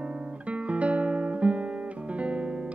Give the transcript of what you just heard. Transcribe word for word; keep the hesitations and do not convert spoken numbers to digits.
(no speech)